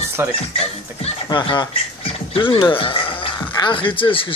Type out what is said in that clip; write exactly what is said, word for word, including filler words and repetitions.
Дуслаар их дагнадаг. Аха. Ер нь анх хэзээ.